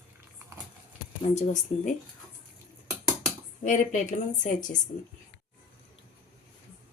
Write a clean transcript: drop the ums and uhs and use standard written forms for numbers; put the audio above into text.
మంచిగా వస్తుంది. వేరే ప్లేట్లో మనం సర్వ్ చేసుకుందాం.